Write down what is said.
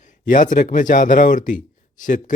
याच रकमेच्या आधारावरती शेतकरी.